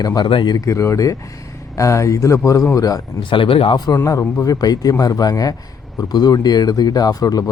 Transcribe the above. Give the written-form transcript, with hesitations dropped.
மாதிரி தான் இருக்குது ரோடு. இதில் போகிறதும் ஒரு சில பேருக்கு ஆஃப் ரோடுனா ரொம்பவே பைத்தியமாக இருப்பாங்க. ஒரு புது வண்டியை எடுத்துக்கிட்டு ஆஃப் ரோட்டில்.